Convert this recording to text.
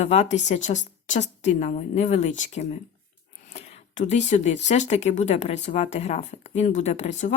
Даватися частинами невеличкими. Туди-сюди. Все ж таки буде працювати графік. Він буде працювати.